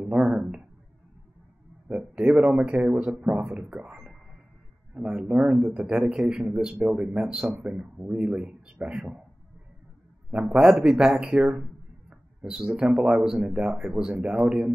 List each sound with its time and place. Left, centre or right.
0.0 s a sound: centre
1.9 s speech: centre
10.3 s speech: centre